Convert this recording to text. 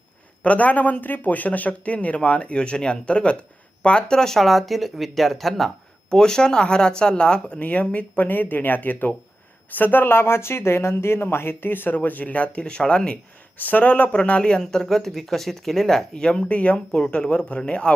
प्रधानमंत्री पोषण शक्ती निर्माण योजनेअंतर्गत पात्र शाळातील विद्यार्थ्यांना पोषण आहाराचा लाभ नियमितपणे देण्यात येतो. सदर लाभाची दैनंदिन माहिती सर्व जिल्ह्यातील शाळांनी सरळ प्रणाली अंतर्गत विकसित केलेल्या MDM पोर्टलवर भरणे.